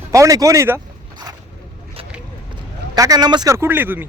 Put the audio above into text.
पाहुणे कोण आहे इथं? काका नमस्कार, कुठले तुम्ही?